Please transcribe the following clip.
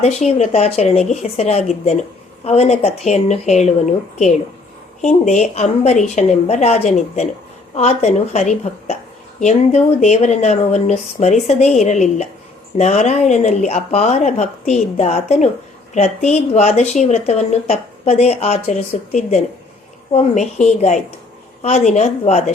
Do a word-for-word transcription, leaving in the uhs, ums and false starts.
ದ್ವಾದಶಿ ವ್ರತಾಚರಣೆಗೆ ಹೆಸರಾಗಿದ್ದನು. ಅವನ ಕಥೆಯನ್ನು ಹೇಳುವನು ಕೇಳು. ಹಿಂದೆ ಅಂಬರೀಷನೆಂಬ ರಾಜನಿದ್ದನು. ಆತನು ಹರಿಭಕ್ತ. ಎಂದೂ ದೇವರ ನಾಮವನ್ನು ಸ್ಮರಿಸದೇ ಇರಲಿಲ್ಲ. ನಾರಾಯಣನಲ್ಲಿ ಅಪಾರ ಭಕ್ತಿ ಇದ್ದ ಆತನು ಪ್ರತಿ ದ್ವಾದಶಿ ವ್ರತವನ್ನು ತಪ್ಪದೇ ಆಚರಿಸುತ್ತಿದ್ದನು. ಒಮ್ಮೆ ಹೀಗಾಯಿತು. ಆ ದಿನ ದ್ವಾದಶಿ.